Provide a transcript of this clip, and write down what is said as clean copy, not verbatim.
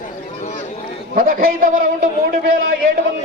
15వ రౌండ్ 3700.